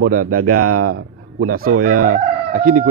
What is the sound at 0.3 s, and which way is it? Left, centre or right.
A man's voice, right.